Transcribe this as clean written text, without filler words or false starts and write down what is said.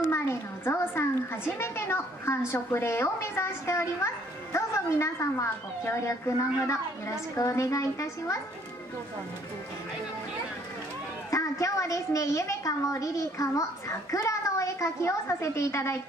生まれのゾウさん初めての繁殖例を目指しております。どうぞ皆様ご協力のほどよろしくお願いいたします。さあ今日はですね、ゆめかもリリカも桜のお絵描きをさせていただき